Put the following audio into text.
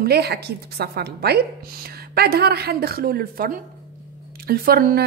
مليح أكيد بصفار البيض. بعدها راح ندخلو للفرن. الفرن.